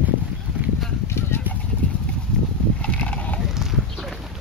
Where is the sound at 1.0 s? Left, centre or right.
Left.